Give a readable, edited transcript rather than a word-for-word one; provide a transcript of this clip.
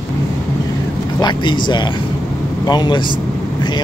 I like these boneless ham.